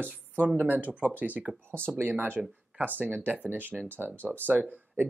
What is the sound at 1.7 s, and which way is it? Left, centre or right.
Speech, right.